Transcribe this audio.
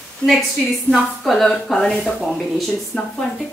Next ఇది snuff colour కలనేత combination. Snuff అంటే